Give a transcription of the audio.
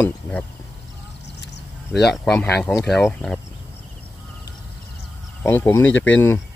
นะครับ ระยะความห่างของแถวนะครับ ของผมนี่จะเป็น